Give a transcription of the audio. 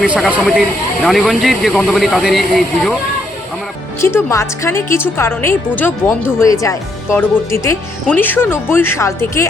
শাখা সমিতির রানীগঞ্জের যে গন্ধবলী তাদের এই পুজো আমরা। কিন্তু মাঝখানে কিছু কারণে এই পুজো বন্ধ হয়ে যায়। পরবর্তীতে 1990 সাল থেকে